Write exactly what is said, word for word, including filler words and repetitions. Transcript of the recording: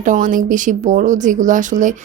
অনেক বেশি বড়, যেগুলো আসলে।